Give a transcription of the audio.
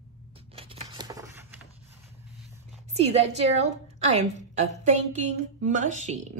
See that, Gerald? I am a thanking machine.